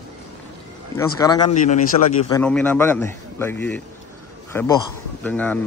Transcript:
Yang sekarang kan di Indonesia lagi fenomena banget nih, lagi heboh dengan